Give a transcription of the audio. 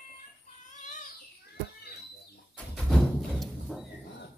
(no speech)